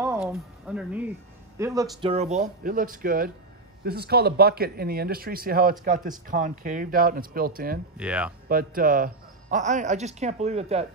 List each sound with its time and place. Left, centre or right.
0.0 s speech: centre; by 7.8 s right
8.0 s speech: centre
8.5 s speech: right